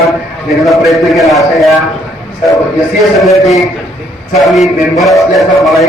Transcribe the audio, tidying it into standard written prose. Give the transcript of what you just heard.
देण्याचा प्रयत्न केला. अशा या सर्व SCA संघटनेचा मी मेंबर असल्याचा मला.